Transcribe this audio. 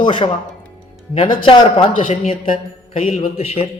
சந்தோஷமா நினைச்சார் பாஞ்சசன்னியத்தை கையில் வந்து.